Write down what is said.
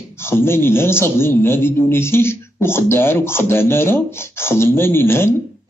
Xdem ayen yelhan, ad tafeḍ ayen yelhan di ddunit-ik, ur xeddeɛ ara, ur k-xeddɛen ara, xdem ayen yelhan,